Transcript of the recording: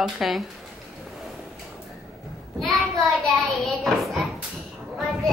Okay. Now go down.